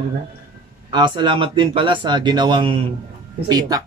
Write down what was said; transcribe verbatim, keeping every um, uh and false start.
Ah, salamat din pala sa ginawang pitak.